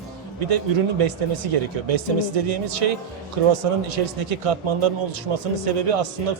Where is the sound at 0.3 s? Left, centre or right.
Right.